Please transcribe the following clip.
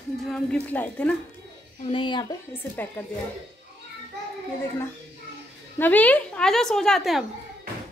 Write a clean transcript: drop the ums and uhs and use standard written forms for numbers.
जो हम गिफ्ट लाए थे ना, हमने यहाँ पे इसे पैक कर दिया है। ये देखना नवी, आ जाओ, सो जाते हैं अब।